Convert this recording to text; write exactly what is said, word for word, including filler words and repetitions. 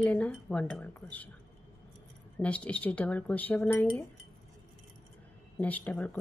लेना है one double crochet. Next stitch double crochet बनाएंगे, नेक्स्ट डबल।